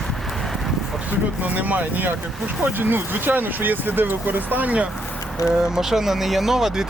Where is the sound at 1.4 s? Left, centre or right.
Right.